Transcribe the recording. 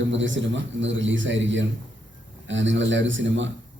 പുതിയ സിനിമ ഇന്ന് റിലീസായിരിക്കുകയാണ്. നിങ്ങളെല്ലാവരും സിനിമ